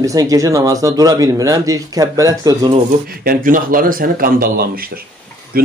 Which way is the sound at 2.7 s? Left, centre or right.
Right.